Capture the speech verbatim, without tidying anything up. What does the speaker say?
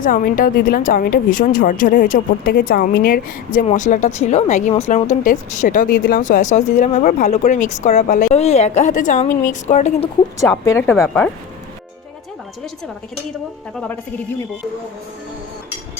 চাউমিনটাও দিয়ে দিলাম। চাউমিনটা ভীষণ ঝরঝরে হয়েছে। ওপর থেকে চাউমিনের যে মশলাটা ছিল, ম্যাগি মশলার মতন টেস্ট, সেটাও দিয়ে দিলাম, সয়া সস দিয়ে দিলাম। এবার ভালো করে মিক্স করা পালা। ওই একা হাতে চাউমিন মিক্স করাটা কিন্তু খুব চাপের একটা ব্যাপার। হয়ে গেছে, বাবা চলে এসেছে, বাবাকে খেতে দিয়ে দেবো, তারপর বাবার কাছ থেকে রিভিউ নেবো।